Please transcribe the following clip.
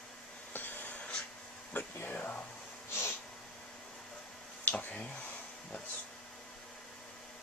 But yeah. Okay, that's.